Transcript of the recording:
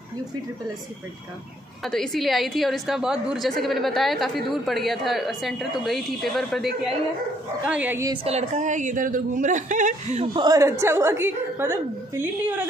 UPSSSC पेट का। हाँ, तो इसीलिए आई थी। और इसका बहुत दूर, जैसे कि मैंने बताया, काफ़ी दूर पड़ गया था सेंटर, तो गई थी, पेपर पर दे के आई है। तो कहाँ गया ये इसका लड़का है, ये इधर उधर घूम रहा है। और अच्छा हुआ कि मतलब बिलीव नहीं हो रहा।